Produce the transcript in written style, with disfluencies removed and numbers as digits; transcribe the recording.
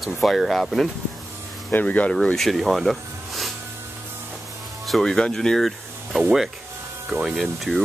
Some fire happening, and we got a really shitty Honda. So we've engineered a wick going into